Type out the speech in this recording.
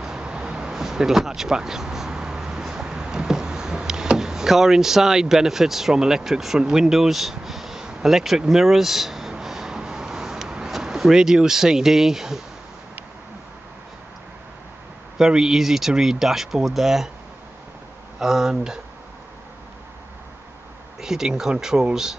Little hatchback. Car inside benefits from electric front windows, electric mirrors, radio CD, very easy to read dashboard there, and heating controls.